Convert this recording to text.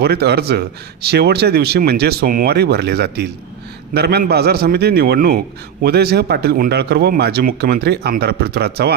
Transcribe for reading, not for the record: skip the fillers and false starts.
उर्वरित अर्ज शेवटच्या दिवशी म्हणजे सोमवारी भरले जातील. दरम्यान बाजार समिती निवडणूक उदयसिंह पाटील उंडाळकर व माजी मुख्यमंत्री आमदार पृथ्वीराज चव्हाण.